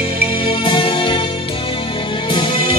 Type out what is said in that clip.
(no speech)